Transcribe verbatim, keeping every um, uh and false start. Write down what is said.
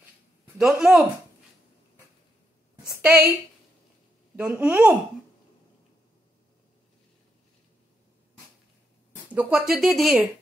Don't move. Stay. Don't move. Look what you did here.